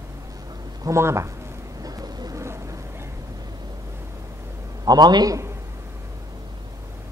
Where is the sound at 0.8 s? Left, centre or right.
Right.